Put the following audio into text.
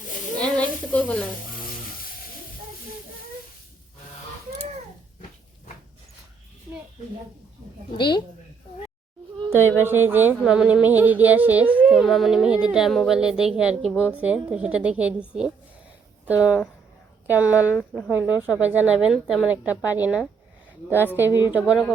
এখন কিছু করবো না। দি। তো এই পাশে যে মামুনি মেহেদি দেওয়া শেষ। তো মামুনি মেহেদিটা মোবাইলে দেখে আর কি বলছে, তো সেটা দেখিয়ে দিছি। তো কেমন হইলো সবাই জানাবেন, তেমন একটা পারি না। তো আজকে ভিডিওটা বড়।